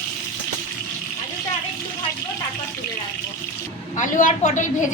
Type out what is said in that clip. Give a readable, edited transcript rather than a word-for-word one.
আলুটা আরেকটু ভাজবো, তারপর তুলে রাখবো। আলু আর পটল ভেজে।